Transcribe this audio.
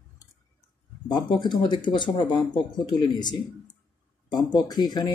বাম পক্ষে তোমরা দেখতে পাচ্ছ আমরা বাম পক্ষ তুলে নিয়েছি। বাম পক্ষে এখানে।